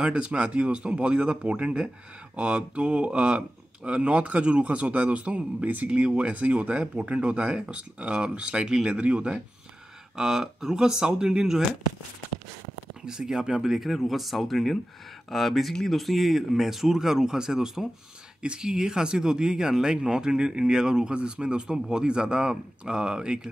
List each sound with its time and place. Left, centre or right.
0.0 s speech: right
10.1 s speech: centre
13.0 s speech: right
13.7 s speech: centre
18.4 s speech: right
21.1 s speech: right